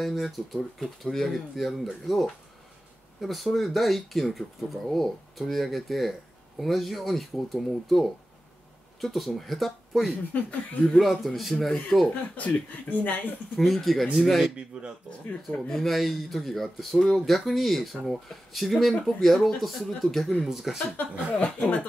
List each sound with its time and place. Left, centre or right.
0.0 s speech: centre
10.3 s speech: left
11.0 s speech: centre
12.8 s speech: left
13.6 s speech: centre
15.0 s speech: left
15.7 s speech: centre
21.3 s speech: left